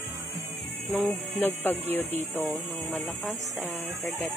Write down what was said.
Nung nagbagyo dito ng malakas, I forget.